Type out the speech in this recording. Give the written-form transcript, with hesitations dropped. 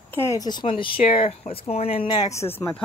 Okay, I just wanted to share what's going in next is my